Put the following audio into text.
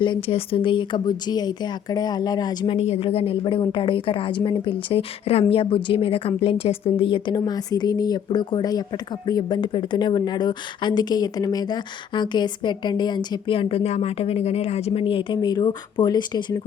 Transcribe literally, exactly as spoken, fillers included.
చేస్తుంది. ఇక బుజ్జి అయితే అక్కడే అలా రాజమణి ఎదురుగా నిలబడి ఉంటాడు. ఇక రాజమణి పిలిచి రమ్య బుజ్జి మీద కంప్లైంట్ చేస్తుంది. ఇతను మా సిరిని ఎప్పుడూ కూడా ఎప్పటికప్పుడు ఇబ్బంది పెడుతూనే ఉన్నాడు, అందుకే ఇతని మీద కేసు పెట్టండి అని చెప్పి అంటుంది. ఆ మాట వినగానే రాజమణి అయితే మీరు పోలీస్ స్టేషన్కి.